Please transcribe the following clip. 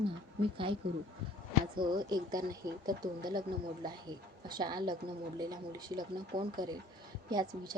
ना, मी काय करू? माझं एकदा नाही तर दोनदा लग्न मोडलं आहे. अशा लग्न मोडलेल्या मुलीशी लग्न कोण करेल? याच विचार.